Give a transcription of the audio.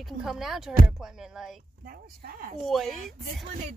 You can come now to her appointment. Like, That was fast. What? Yeah. This one they.